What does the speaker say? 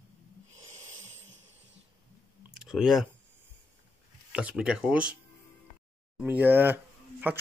So yeah, that's my geckos. My hatch.